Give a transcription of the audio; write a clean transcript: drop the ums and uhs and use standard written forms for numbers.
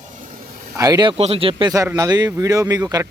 Idea కోసం చెప్పే sir, నాది వీడియో మీకు కరెక్ట్.